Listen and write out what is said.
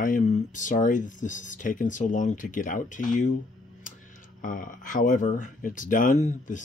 I am sorry that this has taken so long to get out to you. However, it's done. This